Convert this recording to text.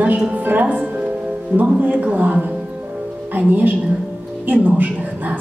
Наших фраз новые главы о нежных и нужных нас.